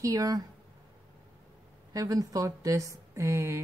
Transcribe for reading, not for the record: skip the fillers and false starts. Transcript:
Here, haven't thought this.